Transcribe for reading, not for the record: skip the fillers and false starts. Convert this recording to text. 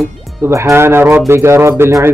Subhana rabbika rabbil.